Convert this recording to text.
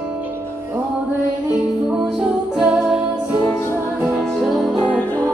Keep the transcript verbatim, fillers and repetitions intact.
我对你付出的青春这么多。